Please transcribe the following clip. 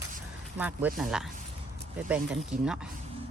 มากเบิดนั่นล่ะ ไปแบ่งกันกินเนาะ